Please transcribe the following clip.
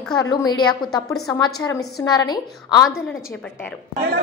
అధికారులు మీడియాకు తప్పుడు సమాచారం ఇస్తున్నారని ఆందోళన చేపట్టారు.